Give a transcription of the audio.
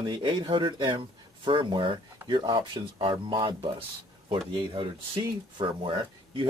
On the 800M firmware, your options are Modbus. For the 800C firmware, you